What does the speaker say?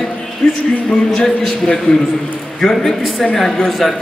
3 gün boyunca iş bırakıyoruz. Görmek istemeyen gözler.